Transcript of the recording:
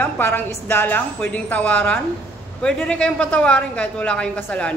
Parang isda lang, pwedeng tawaran. Pwede rin kayong patawarin kahit wala kayong kasalanan.